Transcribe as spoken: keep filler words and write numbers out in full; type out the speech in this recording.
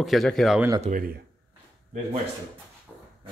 Que haya quedado en la tubería. Les muestro.